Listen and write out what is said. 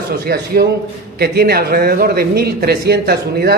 Asociación que tiene alrededor de 1.300 unidades.